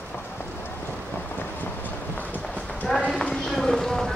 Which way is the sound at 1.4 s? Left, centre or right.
Left.